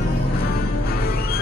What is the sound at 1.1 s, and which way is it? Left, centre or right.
Music, left.